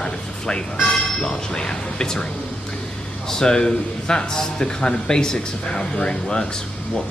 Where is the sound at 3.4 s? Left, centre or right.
Centre.